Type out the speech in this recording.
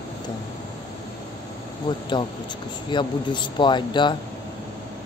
Так. Вот так вот, я буду спать, да?